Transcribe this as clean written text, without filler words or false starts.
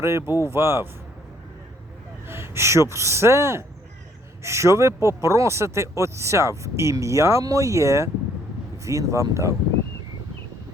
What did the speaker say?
Перебував, щоб все, що ви попросите Отця в ім'я Моє, Він вам дав.